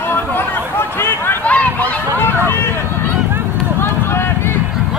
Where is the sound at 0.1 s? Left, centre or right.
Left.